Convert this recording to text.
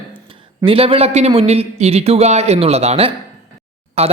നിലവിളക്കിന് മുന്നിൽ ഇരിക്കുക എന്നുള്ളതാണ്.